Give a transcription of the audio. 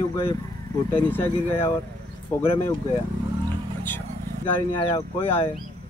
उग गए, बूटे नीचे गिर गया और पोगरे में उग गया। अच्छा। गाड़ी नहीं आया, कोई आए।